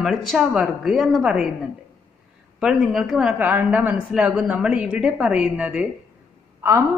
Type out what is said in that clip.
നമ്മൾ ചവർഗ് എന്ന് പറയുന്നുണ്ട്. അപ്പോൾ നിങ്ങൾക്ക് കണ്ടാൽ മനസ്സിലാകും, നമ്മൾ ഇവിടെ പറയുന്നത് അം.